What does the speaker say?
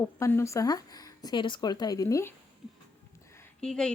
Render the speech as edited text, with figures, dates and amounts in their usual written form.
ಉಪ್ಪನ್ನು ಸಹ ಸೇರಿಸ್ಕೊಳ್ತಾ ಇದ್ದೀನಿ. ಈಗ.